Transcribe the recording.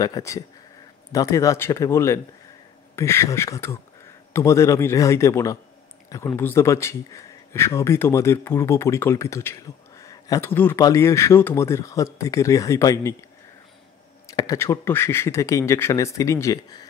দেখাচ্ছে। দাঁতে দাঁত চেপে বললেন, বিশ্বাসঘাতক, তোমাদের আমি রেহাই দেব না। এখন বুঝতে পারছি এসবই তোমাদের পূর্ব পরিকল্পিত ছিল। এতদূর পালিয়ে এসেও তোমাদের হাত থেকে রেহাই পাইনি। একটা ছোট্ট শিশি থেকে ইঞ্জেকশনের সিরিঞ্জে।